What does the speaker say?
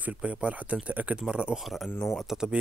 في الباي بال حتى نتأكد مرة أخرى أنه التطبيق.